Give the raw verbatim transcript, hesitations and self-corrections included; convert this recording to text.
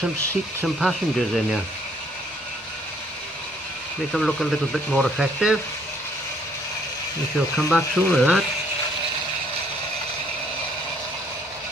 Some seats and passengers in here. Make them look a little bit more effective. We shall come back soon with that.